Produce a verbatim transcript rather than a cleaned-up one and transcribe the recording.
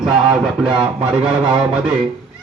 आज आपल्या माडीगाळ गावामध्ये.